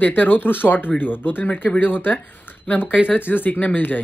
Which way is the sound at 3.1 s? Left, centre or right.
Left.